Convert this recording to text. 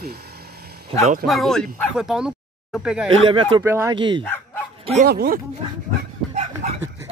Roubar o carro dele? Mano, ele foi pau no c... eu pegar ele. Ele ia me atropelar, gay. Vamos lá, vamos lá.